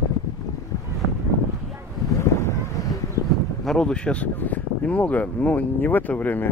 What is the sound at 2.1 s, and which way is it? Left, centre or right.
Wind noise, left.